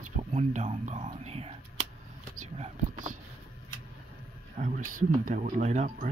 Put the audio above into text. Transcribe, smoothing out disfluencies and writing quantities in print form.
Let's put one dongle on here. See what happens. I would assume that that would light up, right?